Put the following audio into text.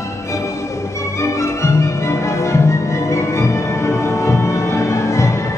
(no speech)